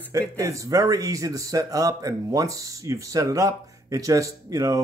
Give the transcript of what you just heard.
It's very easy to set up, and once you've set it up, it just,